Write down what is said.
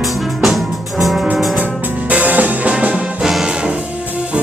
(no speech)